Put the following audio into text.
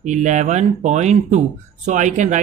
11.2. So I can write